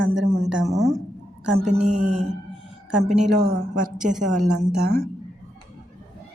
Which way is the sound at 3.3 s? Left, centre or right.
Right.